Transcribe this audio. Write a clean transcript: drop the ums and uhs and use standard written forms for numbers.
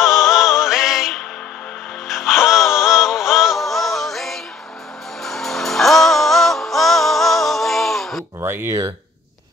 Ooh, right here.